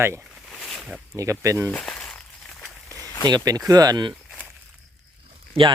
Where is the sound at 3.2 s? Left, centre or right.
Right.